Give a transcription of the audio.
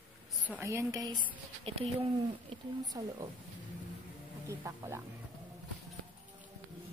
So, ayan guys. Ito yung sa loob. Pakita ko lang.